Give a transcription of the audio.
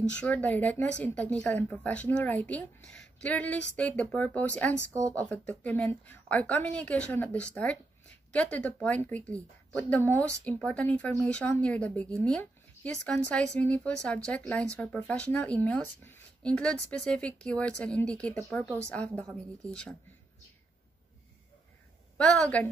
Ensure directness in technical and professional writing. Clearly state the purpose and scope of a document or communication at the start. Get to the point quickly. Put the most important information near the beginning. Use concise, meaningful subject lines for professional emails. Include specific keywords and indicate the purpose of the communication. Well.